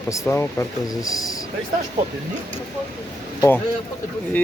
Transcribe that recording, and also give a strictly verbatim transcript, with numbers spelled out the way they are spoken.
Поставив карту здесь. To jest też po tym, nie? O.